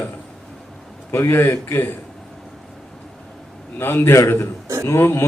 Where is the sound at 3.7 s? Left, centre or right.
Left.